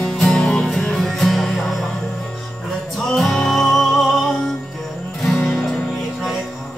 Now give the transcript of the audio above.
โอ้เธอเหนื่อย และท้อ เกินกว่าจะมีใครเข้า